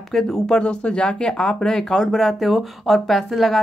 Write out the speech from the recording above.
के ऊपर दोस्तों जाके आप ना अकाउंट बनाते हो और पैसे लगा।